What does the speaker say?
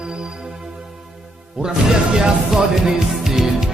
У расцветки особенный стиль.